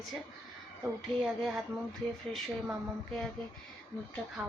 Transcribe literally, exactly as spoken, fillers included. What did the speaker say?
তো উঠেই আগে হাত মুখ ধুয়ে ফ্রেশ হয়ে মাম্মামকে আগে দুধটা খাওয়া।